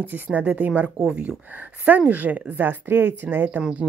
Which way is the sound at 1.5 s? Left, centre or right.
Right.